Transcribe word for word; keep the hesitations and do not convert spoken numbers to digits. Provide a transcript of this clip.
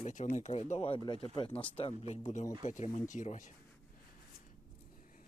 Блять, вони кажуть: "Давай, блять, опять на стенд, блять, будемо опять ремонтувати".